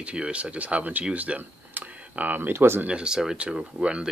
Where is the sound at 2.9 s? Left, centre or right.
Centre.